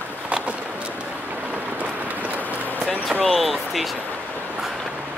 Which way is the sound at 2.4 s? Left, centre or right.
Left.